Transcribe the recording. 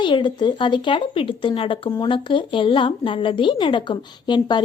எடுத்து அதை கடைபிடித்து நடக்கும் உனக்கு எல்லாம் நல்லதே நடக்கும். என்.